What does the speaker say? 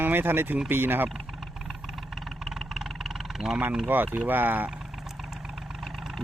ไม่ทันได้ถึงปีนะครับ หัวมันก็ถือว่า